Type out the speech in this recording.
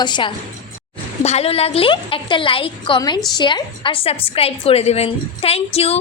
কষা। ভালো লাগলে একটা like, comment, share আর সাবস্ক্রাইব করে দেবেন। Thank you.